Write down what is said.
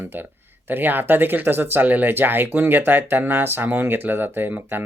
तर हे आता देखील तसंच चाललेलं आहे. जे ऐकून घेत आहेत त्यांना सामावून घेतलं जातं आहे, मग त्यांना.